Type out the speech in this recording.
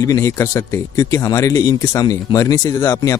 भी नहीं कर सकते, क्योंकि हमारे लिए इनके सामने मरने से ज्यादा अपने आप।